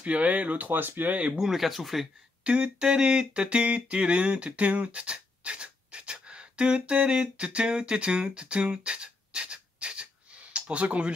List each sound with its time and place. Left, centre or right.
0.0 s speech: right
1.4 s speech: centre
2.4 s a sound: right
10.5 s speech: right